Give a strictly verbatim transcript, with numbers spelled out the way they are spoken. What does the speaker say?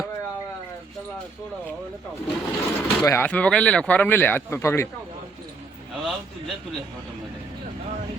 બસ હાથમાં પકડી લે ને, ખોરમ લઈ લે, હાથમાં પકડી. હવે આવતું જતું રહે ઓટોમેટિક.